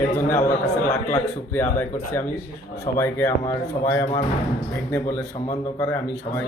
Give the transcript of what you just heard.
এর জন্য আল্লাহর কাছে লাখ লাখ শুকরিয়া আদায় করছি। আমি সবাইকে, সবাই আমার ভেগ্নে বলে সম্মান করে, আমি সবাই।